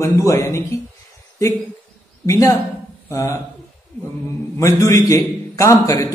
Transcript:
बंधुआ यानी कि एक बिना मजदूरी के काम करे।